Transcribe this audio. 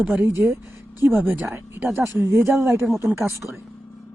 পারি যে কিভাবে যায়। এটা জাস্ট লেজার লাইটের মতন কাজ করে।